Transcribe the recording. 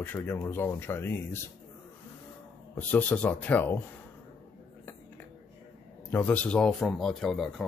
Which again was all in Chinese. But still says Autel. Now this is all from autel.com.